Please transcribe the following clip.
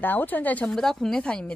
5,000원짜리 전부 다 국내산입니다.